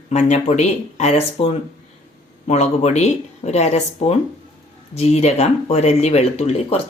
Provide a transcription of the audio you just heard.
മഞ്ഞൾപ്പൊടി, അര സ്പൂൺ മുളക് പൊടി, ഒരു അര സ്പൂൺ ജീരകം, ഒരല്ലി വെളുത്തുള്ളി, കുറച്ച്.